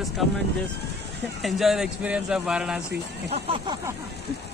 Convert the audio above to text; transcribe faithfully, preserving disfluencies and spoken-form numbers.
Just come and just enjoy the experience of Varanasi.